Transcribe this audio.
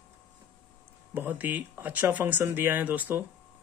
बहुत ही अच्छा फंक्शन दिया है दोस्तों।